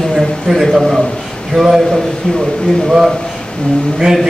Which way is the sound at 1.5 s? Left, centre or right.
Centre.